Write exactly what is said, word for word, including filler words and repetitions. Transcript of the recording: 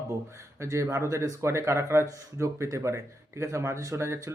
যে ভারতের স্কোয়াডে কারা কারা সুযোগ পেতে পারে, ঠিক আছে। মাঝে শোনা যাচ্ছিল।